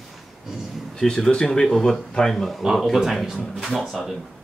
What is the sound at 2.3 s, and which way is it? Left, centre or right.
Speech, centre.